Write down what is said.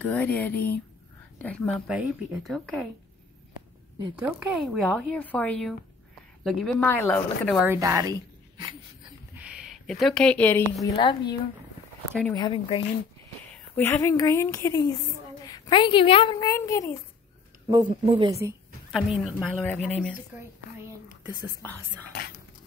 Good, Eddie. That's my baby. It's okay. It's okay. We all here for you. Look, even Milo. Look at the word, Daddy. It's okay, Eddie. We love you. Journey, we having grand kitties. Frankie, we having grand kitties. Move, move, Izzy. I mean, Milo, whatever your name is. Great grand. This is awesome.